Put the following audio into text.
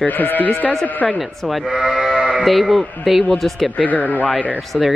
Because these guys are pregnant, so they will just get bigger and wider. So they're